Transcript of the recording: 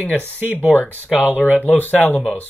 A Seaborg Scholar at Los Alamos.